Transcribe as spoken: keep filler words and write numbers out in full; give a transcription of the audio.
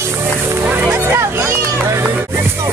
Let's go eat.